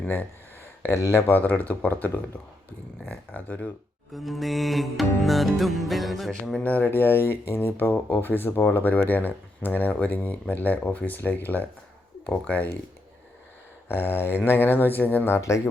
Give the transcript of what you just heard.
പിന്നെ എല്ലാ പാത്രം എടുത്ത് പുറത്തിടുമല്ലോ. പിന്നെ അതൊരു അതിനുശേഷം പിന്നെ റെഡിയായി. ഇനിയിപ്പോൾ ഓഫീസിൽ പോകാനുള്ള പരിപാടിയാണ്. അങ്ങനെ ഒരുങ്ങി മെല്ലെ ഓഫീസിലേക്കുള്ള പോക്കായി. ഇന്നെങ്ങനെയാണെന്ന് വെച്ച് കഴിഞ്ഞാൽ നാട്ടിലേക്ക്.